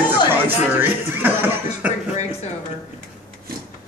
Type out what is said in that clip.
The contrary. After spring break's over.